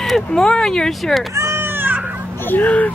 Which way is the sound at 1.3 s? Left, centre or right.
Right.